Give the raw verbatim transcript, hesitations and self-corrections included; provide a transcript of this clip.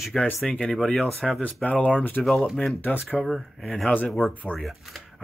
You guys think? Anybody else have this Battle Arms Development dust cover? And how's it work for you?